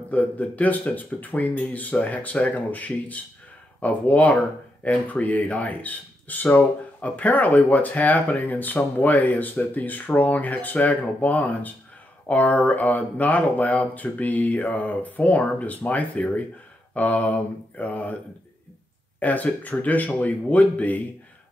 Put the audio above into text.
the distance between these hexagonal sheets of water and create ice. So apparently what's happening in some way is that these strong hexagonal bonds are not allowed to be formed, is my theory, as it traditionally would be.